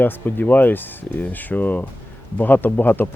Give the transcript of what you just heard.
Я сподіваюся, що багато-багато.